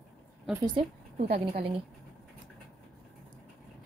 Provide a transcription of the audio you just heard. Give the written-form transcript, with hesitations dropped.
और फिर से 2 धागे निकालेंगे।